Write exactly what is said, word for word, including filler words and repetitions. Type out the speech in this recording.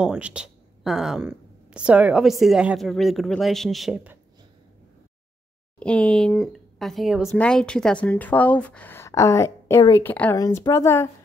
Launched. Um, so obviously they have a really good relationship. In, I think it was May two thousand twelve, uh, Eric, Aaron's brother,